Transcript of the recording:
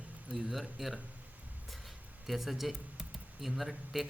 User error. त्याचं जे inner text.